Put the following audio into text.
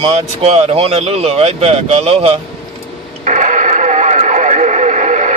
Mod Squad, Honolulu, right back. Aloha.